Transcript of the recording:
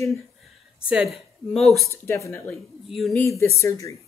Said, most definitely, you need this surgery.